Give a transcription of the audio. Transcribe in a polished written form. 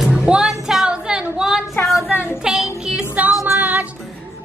1,000! 1,000! Thank you so much!